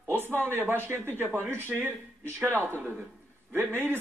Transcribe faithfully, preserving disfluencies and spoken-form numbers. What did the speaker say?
Osmanlı'ya başkentlik yapan üç şehir işgal altındadır. Ve Meclis